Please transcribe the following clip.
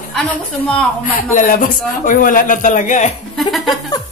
Ano gusto mo? Kumain Lalabas. Uy, wala na talaga eh.